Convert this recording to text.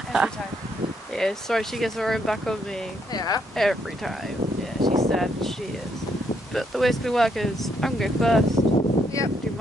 Every time. Yeah, sorry, she gets her own back on me. Yeah. Every time. Yeah, she's savage, she is. But the way it's going to work is I'm going to go first. Yep. Do